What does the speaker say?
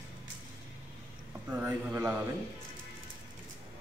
আপনারা এইভাবে লাগাবেন।